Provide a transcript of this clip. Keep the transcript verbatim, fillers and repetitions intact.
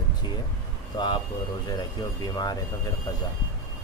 अच्छी है तो आप रोज़े रखिए, और बीमार है तो फिर क़ज़ा।